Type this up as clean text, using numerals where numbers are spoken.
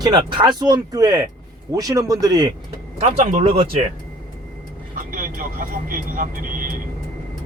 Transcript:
특히나 가수원교회 오시는 분들이 깜짝 놀라겠지. 근데 이제 가수원교에 있는 사람들이.